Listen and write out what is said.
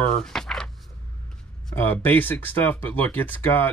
Basic stuff, but look, it's got